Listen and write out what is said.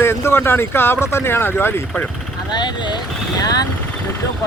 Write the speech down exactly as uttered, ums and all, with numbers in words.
എന്തുകൊണ്ടാണ് ഇക്ക അവിടെ തന്നെയാണോ ജോലി ഇപ്പോഴും? അതായത് ഞാൻ.